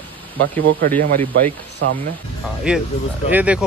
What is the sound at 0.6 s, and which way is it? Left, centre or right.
Speech, right.